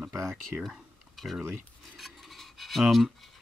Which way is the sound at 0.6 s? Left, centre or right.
Centre.